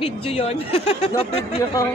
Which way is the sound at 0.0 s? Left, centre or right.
Left.